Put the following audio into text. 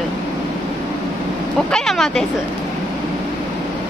岡山です。